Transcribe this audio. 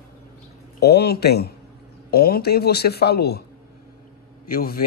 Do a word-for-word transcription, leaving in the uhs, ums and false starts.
Ontem, ontem você falou, eu venho.